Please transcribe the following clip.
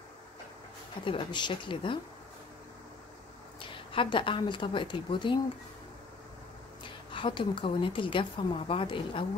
هتبقى بالشكل ده. هبدأ اعمل طبقة البودنج. هحط المكونات الجافة مع بعض الأول.